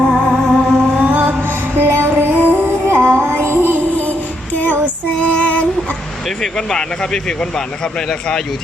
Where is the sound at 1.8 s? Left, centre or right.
Right.